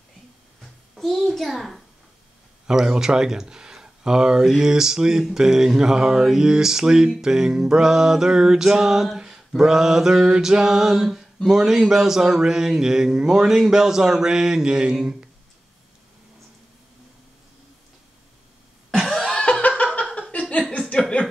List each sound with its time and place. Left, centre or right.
0.9 s a sound: centre
1.5 s a child's voice: centre
18.9 s cough: centre
19.2 s laughter: centre